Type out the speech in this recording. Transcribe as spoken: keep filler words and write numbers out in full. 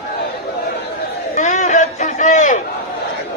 ರಕ್ಷಿಸಿ.